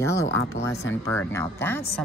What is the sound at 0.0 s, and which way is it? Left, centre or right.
Speech, centre.